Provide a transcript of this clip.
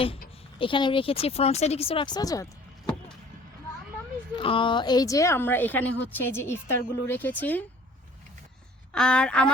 এখানে রেখেছি। ফ্রন্ট সাইডে কিছু রাখছো আজাদ? এই যে আমরা এখানে হচ্ছে এই যে ইফতারগুলো রেখেছি। আর আমার।